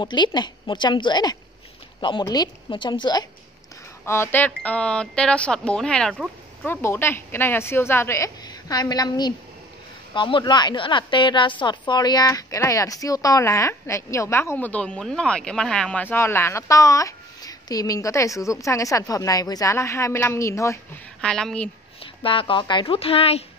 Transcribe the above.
1 lít này, 150 này. Lọ 1 lít 150. Terrasọt 4 hay là Root 4 này, cái này là siêu da rễ, 25.000. Có một loại nữa là Terrasọt Folia, cái này là siêu to lá. Đấy, nhiều bác hôm vừa rồi muốn hỏi cái mặt hàng mà do lá nó to ấy thì mình có thể sử dụng sang cái sản phẩm này với giá là 25.000 thôi, 25.000. Và có cái Root 2.